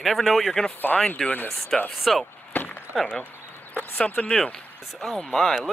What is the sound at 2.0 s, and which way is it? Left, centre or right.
Speech, centre.